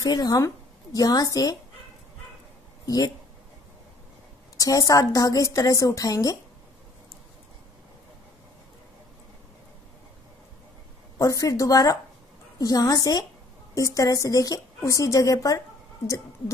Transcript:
फिर हम यहाँ से ये 6-7 धागे इस तरह से उठाएंगे और फिर दोबारा यहाँ से इस तरह से देखिए उसी जगह पर।